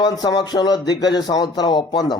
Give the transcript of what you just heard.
సమక్షంలో దిగ్గజ సంస్థల ఒప్పందం.